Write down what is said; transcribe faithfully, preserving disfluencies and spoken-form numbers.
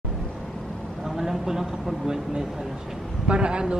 Ang alam ko lang kapag wet, may ano siya. Para ano,